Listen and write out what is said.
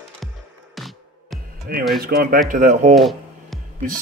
Anyways, going back to that hole, you